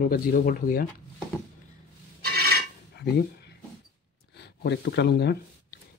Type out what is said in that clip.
का 0 वोल्ट हो गया। अभी और एक टुकड़ा लूँगा।